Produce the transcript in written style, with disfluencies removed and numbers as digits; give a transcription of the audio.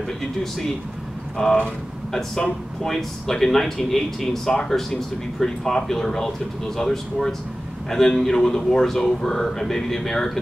But you do see at some points, like in 1918, soccer seems to be pretty popular relative to those other sports. And then, when the war is over and maybe the Americans